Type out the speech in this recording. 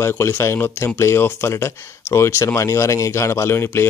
Qualify වුණොත් එහෙම play of වලට රෝහිත් ශර්මා අනිවාර්යෙන් ඒ ගහන පළවෙනි ප්ලේ.